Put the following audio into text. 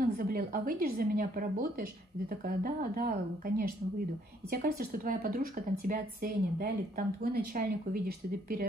Заболел, а выйдешь за меня, поработаешь? И ты такая: да, да, конечно, выйду. И тебе кажется, что твоя подружка там тебя оценит, да, или там твой начальник увидит, что ты